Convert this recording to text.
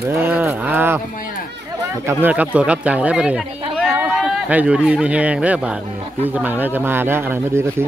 เด้อ อ้าว ให้กลับเนื้อกลับตัวกลับใจได้ปะเนี่ย ให้อยู่ดีมีแฮงเด้อบาดนี้ ปีใหม่ได้จะมาแล้ว อะไรไม่ดีก็ทิ้ง